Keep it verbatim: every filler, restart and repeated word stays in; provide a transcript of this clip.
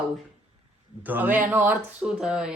આવું છે. હવે એનો અર્થ શું થયો?